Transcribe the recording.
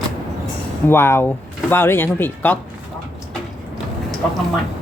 วาล์ว วาล์วหรือหยังคุณพี่ ก๊อก ก๊อกน้ำมัน